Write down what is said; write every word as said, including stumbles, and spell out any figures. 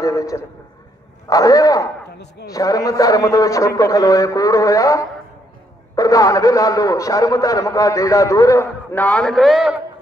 دے وچ۔ آوے گا شرم دھرم توں چھپ کھلوئے کوڑ ہویا پردھان وے لالو، شرم دھرم کا ڈیڑا دور نانک۔